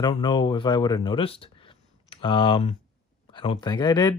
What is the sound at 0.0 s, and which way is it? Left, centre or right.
Speech, centre.